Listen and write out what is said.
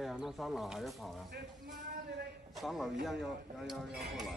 对啊，那三楼还要跑啊，三楼一样要过来。